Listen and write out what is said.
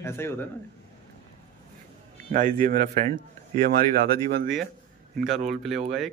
ऐसा ही होता है ना। गाइस ये मेरा फ्रेंड, ये हमारी राधा जी बन रही है, इनका रोल प्ले होगा एक।